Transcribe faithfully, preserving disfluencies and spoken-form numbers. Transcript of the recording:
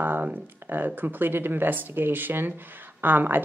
Um, a completed investigation. Um, I'd